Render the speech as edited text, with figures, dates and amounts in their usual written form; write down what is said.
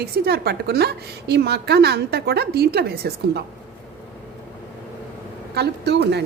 Mixie jar పట్టుకున్న ఈ మక్కాన అంతా కూడా దీంట్లో వేసేసుకుందాం. కలుపుతూ ఉండండి.